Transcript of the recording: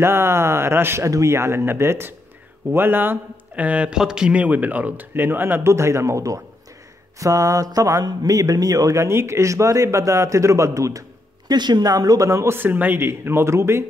لا رش أدوية على النبات ولا بحط كيماوي بالأرض، لأنه أنا ضد هيدا الموضوع. فطبعا 100% organic، إجباري بدها تضربها الدود. كل شيء بنعمله بدنا نقص الميلة المضروبه.